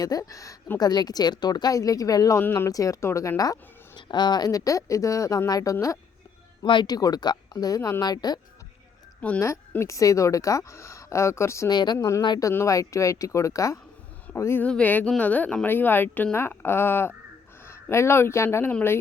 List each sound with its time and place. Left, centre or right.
0.0 s speech: left
0.8 s speech: left
2.4 s speech: left
2.6 s speech: left
6.6 s speech: left
9.4 s a woman's voice: left
11.7 s speech: left
11.9 s a woman's voice: left
14.6 s speech: centre